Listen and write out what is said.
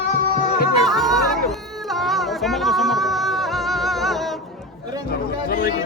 समोर समोर.